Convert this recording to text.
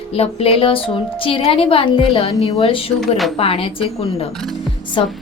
लपलेलं असून चिऱ्याने बांधलेलं निवळ शुभ्र पाण्याचे कुंड.